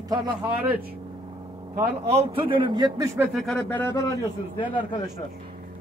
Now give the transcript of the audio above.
Tarla hariç. Tarla 6 dönüm 70 metrekare beraber alıyorsunuz değerli arkadaşlar.